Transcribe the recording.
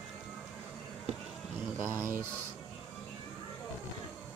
Ayan guys.